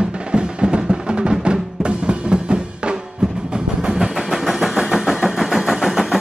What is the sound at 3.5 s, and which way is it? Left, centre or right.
Vehicle, centre.